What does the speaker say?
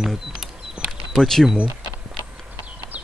Почему?